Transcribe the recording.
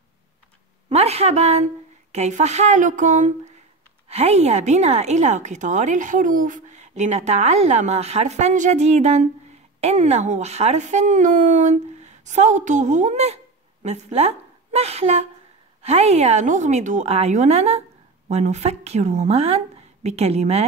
مرحبا، كيف حالكم؟ هيا بنا إلى قطار الحروف لنتعلم حرفا جديدا. إنه حرف النون، صوته م مثل نحلة. هيا نغمض أعيننا ونفكر معا بكلمات.